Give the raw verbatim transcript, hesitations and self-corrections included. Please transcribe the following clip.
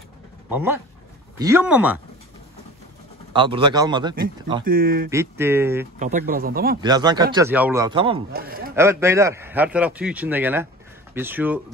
Mama? Yiyor mu mama? Al, burada kalmadı. Bitti. Bitti. Bitti. Katak birazdan, tamam. Birazdan kaçacağız yavrular, tamam mı? Evet beyler, her taraf tüy içinde gene. Biz şu